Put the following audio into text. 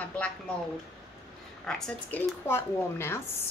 Black mold. All right, so it's getting quite warm now.